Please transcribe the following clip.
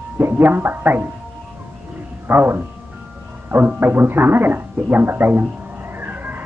ជាយមបតីបងអូន3 4ឆ្នាំណាទេណាជាយមបតីហ្នឹង។